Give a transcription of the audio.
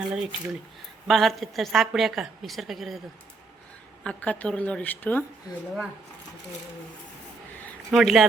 ಎಲ್ಲರೂ ಇಟ್ಟಿದ್ದೀನಿ. ಭಾಳ ಹರ್ತಿತ್ತು, ಸಾಕು ಬಿಡಿ ಅಕ್ಕ, ಮಿಕ್ಸರ್ಗೆ ಹಾಕಿರೋದು. ಅಕ್ಕ ತೋರಲ್ ನೋಡಿ ಇಷ್ಟು. ಇಲ್ಲವಾ? ನೋಡಿಲ್ಲ.